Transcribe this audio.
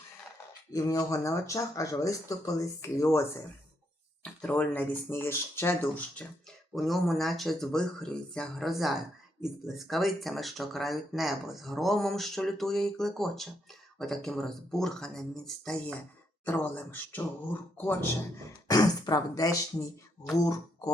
І в нього на очах аж виступили сльози. Троль навісніє ще дужче. У ньому наче звихрюється гроза із блискавицями, що крають небо, з громом, що лютує і клекоче. Отаким розбурханим він стає, тролем, що гуркоче, справдешній гуркот.